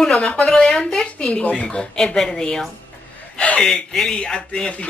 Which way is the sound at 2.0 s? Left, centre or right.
Centre.